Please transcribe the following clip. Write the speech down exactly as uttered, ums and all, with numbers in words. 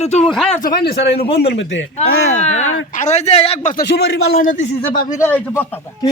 তুমি খাই আছো খাইনি স্যার এই বন্ধের মধ্যে। হ্যাঁ। আর ওই যে এক বস্তা সুপারি ভালো হয় না দিছি যে ভাবিরা, এই যে বস্তাটা।